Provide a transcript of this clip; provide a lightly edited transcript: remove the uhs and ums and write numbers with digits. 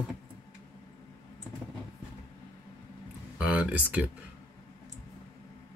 And escape.